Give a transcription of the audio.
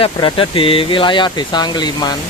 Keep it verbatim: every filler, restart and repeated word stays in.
Saya berada di wilayah Desa Ngliman.